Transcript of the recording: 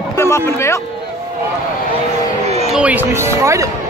Them up and about. Louise misspray it.